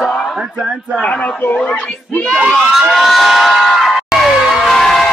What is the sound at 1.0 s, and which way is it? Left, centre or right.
Speech, left.